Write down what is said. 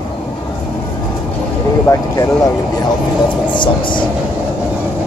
I'm gonna go back to Canada, I'm gonna be healthy. That's what sucks.